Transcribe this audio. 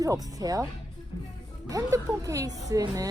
필요 없으세요? 핸드폰 케이스는.